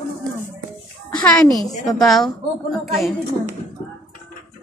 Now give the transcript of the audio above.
Hani, babaw. Oh, puno Okay. kayo, ma'am.